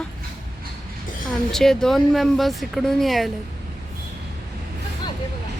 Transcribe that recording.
आमचे दोन मेंबर्स इकडून यायला.